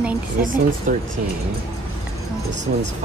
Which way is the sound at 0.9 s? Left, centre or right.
Right.